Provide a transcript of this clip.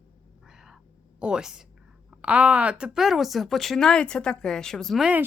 Ось. А тепер ось починається таке, щоб зменшити.